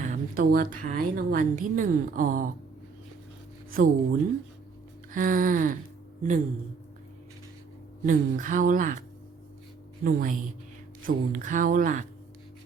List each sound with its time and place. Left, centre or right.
0.0 s speech: right
3.7 s speech: right
8.0 s speech: right